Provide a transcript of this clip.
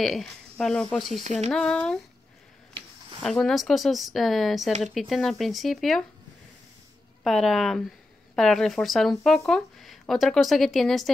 Valor posicional. Algunas cosas se repiten al principio para reforzar un poco. Otra cosa que tiene este